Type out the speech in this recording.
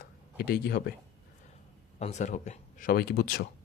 এটাই কি হবে? আনসার হবে। সবাই কি বুঝছো?